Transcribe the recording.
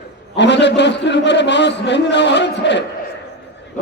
আমাদের 10টির উপরে বাস ভেঙে দেওয়া হয়েছে।